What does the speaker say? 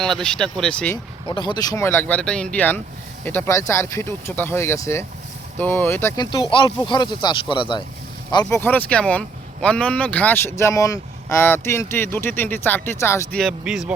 বাংলাদেশিটা করেছি, ওটা হতে সময় লাগবে। আর এটা ইন্ডিয়ান, এটা প্রায় 4 ফিট উচ্চতা হয়ে গেছে। তো এটা কিন্তু অল্প খরচে চাষ করা যায়। অল্প খরচ কেমন? অন্য অন্য ঘাস যেমন 3টি, 2টি, 3টি, 4টি চাষ দিয়ে বীজ।